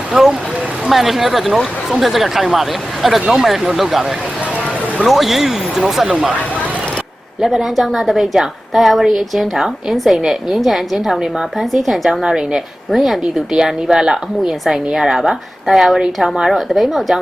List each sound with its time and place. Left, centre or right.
0.1 s a woman's voice: centre
5.0 s speech: centre
7.4 s a woman's voice: centre
12.2 s speech: centre
12.9 s a woman's voice: centre
13.5 s speech: centre
16.0 s speech: centre
16.5 s a woman's voice: centre